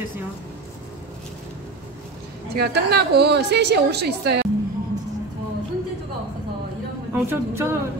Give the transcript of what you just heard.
제가 끝나고 3시에 올 수 있어요. 저 손재주가 없어서 이런 걸 저도.